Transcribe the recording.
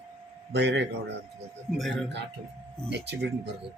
ಬೈರೇಗೌಡ ಅಂತ ಬರ್ತದೆ. ಕಾಟು HB ಬರ್ತದೆ.